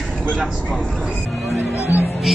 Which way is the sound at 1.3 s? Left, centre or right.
Centre.